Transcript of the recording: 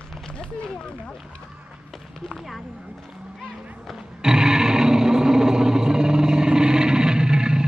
Lassen wir die Hand ab. Ja, die Hand.